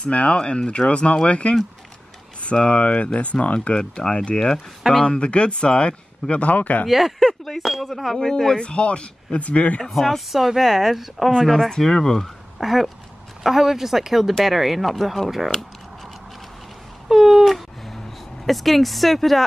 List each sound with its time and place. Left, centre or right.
0.1 s speech: left
6.9 s speech: centre
8.5 s speech: left
9.8 s speech: centre
11.3 s speech: centre
12.5 s speech: centre
17.1 s a sound: centre
17.9 s speech: centre